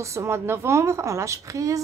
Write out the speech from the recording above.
Ce mois de novembre, on lâche prise.